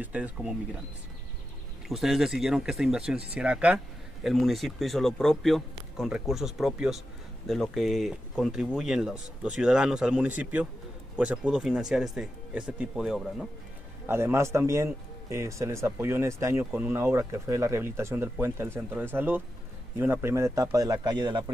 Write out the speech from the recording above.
Ustedes como migrantes. Ustedes decidieron que esta inversión se hiciera acá, el municipio hizo lo propio, con recursos propios de lo que contribuyen los ciudadanos al municipio, pues se pudo financiar este tipo de obra, ¿no? Además también se les apoyó en este año con una obra que fue la rehabilitación del puente del centro de salud y una primera etapa de la calle de la